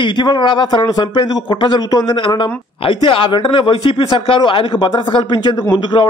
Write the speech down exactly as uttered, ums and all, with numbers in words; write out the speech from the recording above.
ఇటీవల రాధా తనను చంపేందుకు కుట్ర జరుగుతోందని అనడం, అయితే ఆ వెంటనే వైసీపీ సర్కారు ఆయనకు భద్రత కల్పించేందుకు ముందుకు రావడం.